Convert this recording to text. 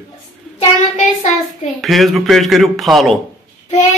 Channel کٔرِو subscribe. Face book page کٔرِو فالو۔